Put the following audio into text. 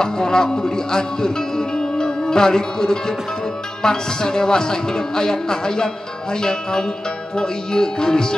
Sakola kudu dianterkeun, balik kudu jemput, mangsa dewasa hidup aya kahayang hayang kawin po ieu geulis.